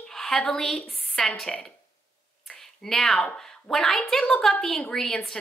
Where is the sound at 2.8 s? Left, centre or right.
Centre.